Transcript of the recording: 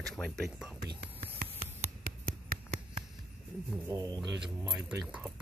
That's my big puppy. Oh, there's my big puppy.